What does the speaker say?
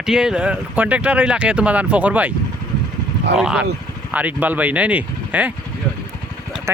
Contractor অইলা কে তোমার জান ফখর ভাই? আর ইকবাল ভাই, নায় নি? হ্যাঁ?